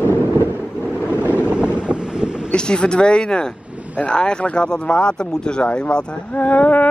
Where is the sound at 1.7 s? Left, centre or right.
Right.